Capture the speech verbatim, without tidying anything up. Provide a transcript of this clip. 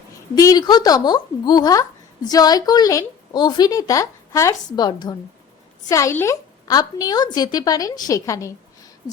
দীর্ঘতম গুহা জয় করলেন অভিনেতা হর্ষবর্ধন। চাইলে আপনিও যেতে পারেন সেখানে।